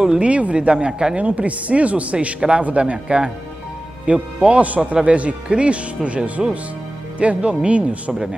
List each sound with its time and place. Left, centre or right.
0.2 s speech: right
1.1 s speech: right